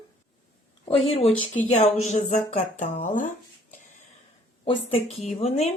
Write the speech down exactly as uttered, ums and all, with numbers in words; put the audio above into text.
Огірочки я вже закатала. Ось такі вони.